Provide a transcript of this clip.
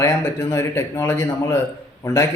പറയാൻ പറ്റുന്ന ഒരു ടെക്നോളജി നമ്മൾ ഉണ്ടാക്കി.